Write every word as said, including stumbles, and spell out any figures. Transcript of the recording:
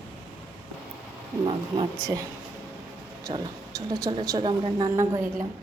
মা ঘুমাচ্ছে। চলো চলো চলো চলো, আমরা রান্নাঘরে এলাম।